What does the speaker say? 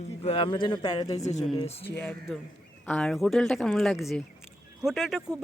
আমরা যেন প্যারাডাইসে চলে এসেছি একদম। আর হোটেলটা কেমন লাগছে? হোটেলটা খুব।